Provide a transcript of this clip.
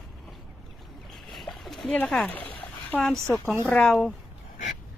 นี่แหละค่ะ ความสุขของเรา